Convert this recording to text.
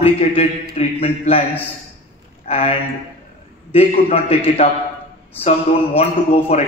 Complicated treatment plans, and they could not take it up. Some don't want to go for